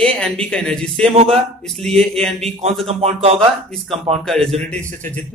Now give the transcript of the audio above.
A and B का energy same होगा, इसलिए A and B कौन सा कंपाउंड का होगा, इस कंपाउंड का रेजोनेटिंग स्ट्रक्चर।